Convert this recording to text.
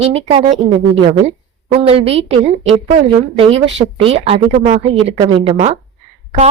இன்னைக்கான இந்த வீடியோவில் உங்கள் வீட்டில் எப்பொழுதும் தெய்வ சக்தி அதிகமாக இருக்க வேண்டுமா?